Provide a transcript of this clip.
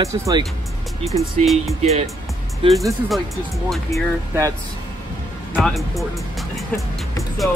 That's just like, you can see you get, this is like just more gear that's not important. So.